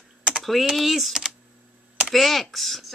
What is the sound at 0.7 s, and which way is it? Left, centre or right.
A woman's voice, centre.